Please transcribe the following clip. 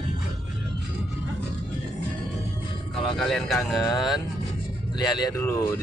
Kalau kalian kangen, lihat-lihat dulu.